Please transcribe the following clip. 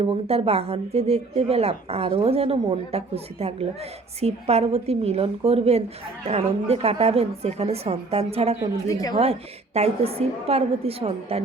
এবং তার বাহনকে দেখতে পেলাম, আরও যেন মনটা খুশি থাকলো। শিব পার্বতী মিলন করবেন, আনন্দে কাটাবেন, সেখানে সন্তান ছাড়া কোনোদিন হয়? তাই তো শিব পার্বতী সন্তান।